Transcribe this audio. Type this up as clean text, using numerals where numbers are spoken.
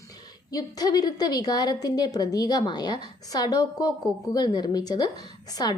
യുദ്ധവിരുദ്ധ വികാരത്തിന്റെ പ്രതീകമായ സഡോക്കോ കൊക്കുകൾ നിർമ്മിച്ചത്.